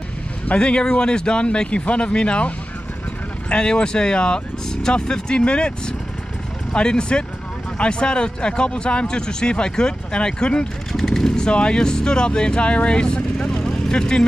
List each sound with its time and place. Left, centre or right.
0.5 s speech: left
10.9 s speech: centre
11.3 s speech: centre